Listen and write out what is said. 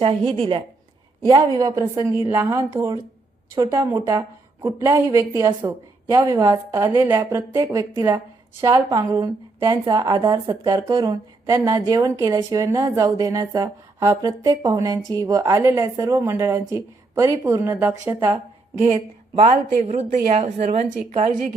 ही दिल्या. या विवाहप्रसंगी लहान थोर, छोटा मोठा कुठलाही व्यक्ती असो, या विवाहास आलेल्या प्रत्येक व्यक्तीला शाल पांघरून त्यांचा आधार सत्कार करून त्यांना जेवण केल्याशिवाय न जाऊ देण्याचा हा प्रत्येक पाहुण्यांची व आलेल्या सर्व मंडळांची परिपूर्ण दक्षता घेत बाल ते वृद्ध या सर्वांची काळजी.